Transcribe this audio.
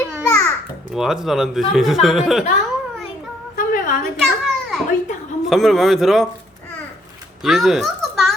뭐 하지도 않았는데. 선물 마음에 들어? 선물 마음에 들어? 어, 이따가 밥 먹. 선물 마음에 들어? 응. 예준.